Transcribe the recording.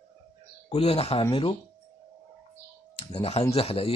كل اللي أنا هعمله ان أنا هنزل هلاقيه.